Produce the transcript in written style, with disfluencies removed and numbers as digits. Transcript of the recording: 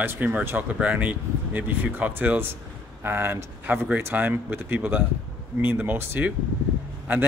Ice cream or a chocolate brownie, maybe a few cocktails, and have a great time with the people that mean the most to you. And